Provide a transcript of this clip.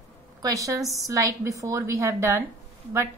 Questions like before we have done, but